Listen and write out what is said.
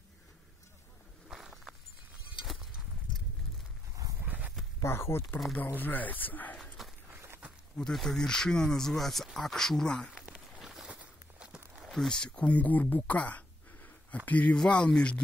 Поход продолжается. Вот эта вершина называется Акшуран. То есть Кунгур-Бука. А перевал между